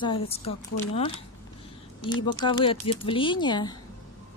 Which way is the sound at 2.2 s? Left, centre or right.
Centre.